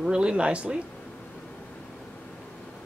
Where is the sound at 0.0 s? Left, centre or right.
Centre.